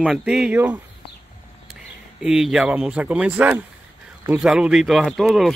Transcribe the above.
Martillo y ya vamos a comenzar. Un saludito a todos los